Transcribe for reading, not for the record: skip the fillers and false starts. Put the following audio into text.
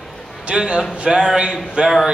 Doing a very, very